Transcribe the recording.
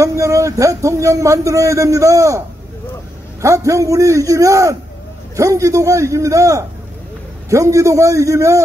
윤석열을 대통령 만들어야 됩니다. 가평군이 이기면 경기도가 이깁니다. 경기도가 이기면.